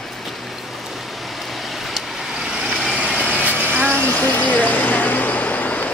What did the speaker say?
I'm busy right now.